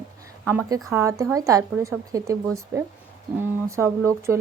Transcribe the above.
আমাকে খাওয়াতে হয়, তারপরে সব খেতে বসবে। সব লোক চলে।